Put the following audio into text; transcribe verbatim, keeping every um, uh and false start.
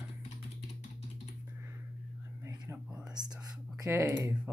I'm making up all this stuff. Okay.